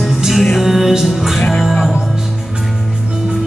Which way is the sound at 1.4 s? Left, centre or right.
Left.